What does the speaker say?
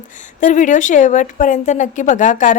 तर व्हिडिओ शेवटपर्यंत नक्की बघा, कारण